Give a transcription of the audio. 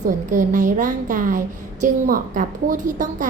ส่วนเกินในร่างกาย จึงเหมาะกับผู้ที่ต้องการ